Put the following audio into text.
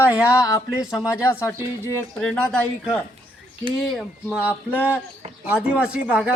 ह्या आपले समाजासाठी जी एक प्रेरणादायी की आपलं आदिवासी भागात.